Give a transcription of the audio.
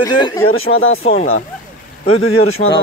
Ödül yarışmadan sonra. Ödül yarışmadan.